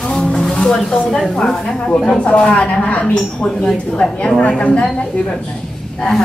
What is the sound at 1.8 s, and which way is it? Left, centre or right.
A woman's voice, left.